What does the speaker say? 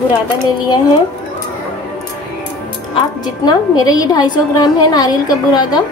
बुरादा ले लिया है। आप जितना, मेरा ये 250 ग्राम है नारियल का बुरादा।